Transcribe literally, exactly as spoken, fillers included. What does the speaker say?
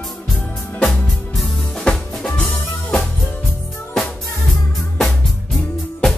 (no speech)